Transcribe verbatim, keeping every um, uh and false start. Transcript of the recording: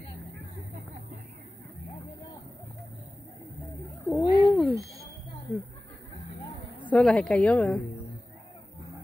Uy. Sola se cayó, ¿verdad? Sí.